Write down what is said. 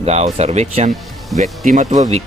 गाव सर्वेक्षण, व्यक्तिमत्व.